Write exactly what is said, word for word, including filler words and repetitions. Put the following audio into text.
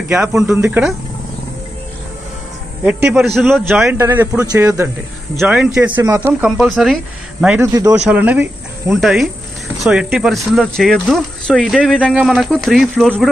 Gap ఉంటుంది ఇక్కడ. ఎట్టి పరిస్థితుల్లో జాయింట్ అనేది ఎప్పుడు చేయొద్దండి. జాయింట్ చేస్తే మాత్రం కంపల్సరీ నైరుతి దోషాలు అనేవి ఉంటాయి. సో ఎట్టి పరిస్థితుల్లో చేయొద్దు. సో ఇదే విధంగా మనకు త్రీ ఫ్లోర్స్ కూడా.